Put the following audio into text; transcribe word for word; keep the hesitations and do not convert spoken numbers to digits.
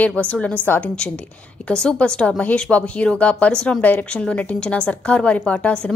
వసూళ్లను సాధించింది. ఇక super star Mahesh Babu హీరోగా పరశురాం డైరెక్షన్లో నటించిన సర్కార్ వారి పాట సినిమా.